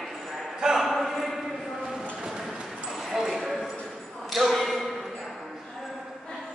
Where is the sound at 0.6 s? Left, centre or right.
Centre.